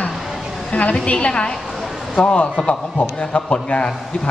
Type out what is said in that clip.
นะคะแล้วพี่ติ๊กล่ะคะ ก็สำหรับของผมเนี่ยครับผลงานที่ผ่าน